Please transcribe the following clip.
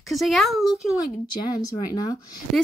Because they are looking like gems right now.